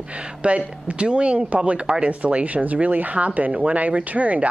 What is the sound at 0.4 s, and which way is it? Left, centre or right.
Speech, right.